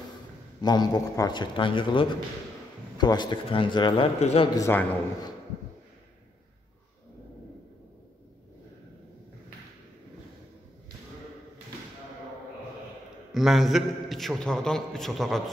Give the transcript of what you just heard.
Bambuk parketdən yığılıb, plastik pəncərələr, gözəl dizayn olunub. Mənzil 2 otaqdan 3 otağa.